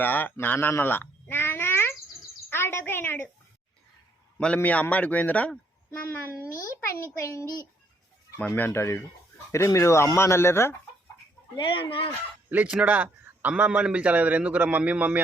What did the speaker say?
నాన్నలా? నాన్న ఆడపోయినాడు. మళ్ళీ మీ అమ్మ ఆడికి పోయిందిరా? మా మమ్మీ పనికి పోయింది. మమ్మీ అంటాడు వీడు. అరే, మీరు అమ్మ అనలేరా? లేదన్నా. లే చిన్నోడా, అమ్మ అమ్మ అని పిలిచాలి కదరా, ఎందుకురా మమ్మీ మమ్మీ?